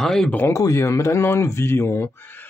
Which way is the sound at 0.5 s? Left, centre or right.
Left.